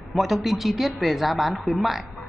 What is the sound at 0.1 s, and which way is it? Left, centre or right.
A woman's voice, centre.